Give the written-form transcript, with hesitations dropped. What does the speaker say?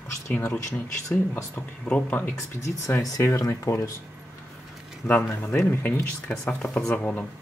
Мужские наручные часы, Восток, Европа, экспедиция, Северный полюс. Данная модель механическая с автоподзаводом.